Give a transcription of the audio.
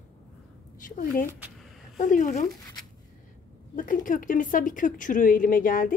Şöyle alıyorum. Bakın kökte mesela bir kök çürüğü elime geldi.